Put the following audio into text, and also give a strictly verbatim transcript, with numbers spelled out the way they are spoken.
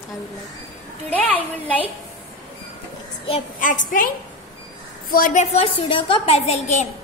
I would like. Today I would like explain four by four Sudoku puzzle game.